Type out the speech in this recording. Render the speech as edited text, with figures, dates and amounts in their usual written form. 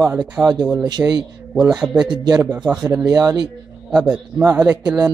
لك حاجة ولا شيء، ولا حبيت تجربع في آخر الليالي، أبد ما عليك إلا.